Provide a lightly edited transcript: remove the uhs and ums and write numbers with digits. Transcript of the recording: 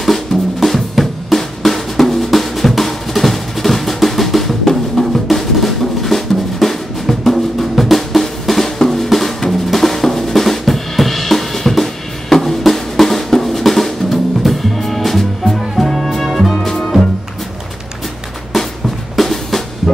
(no speech)